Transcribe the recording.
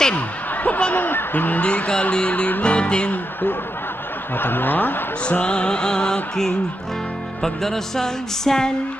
Paano? Hindi ka lilimutin O, tamo? Sa aking pagdarasal. Sal.